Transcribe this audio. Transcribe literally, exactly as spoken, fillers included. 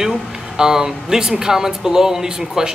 Um, leave some comments below and leave some questions.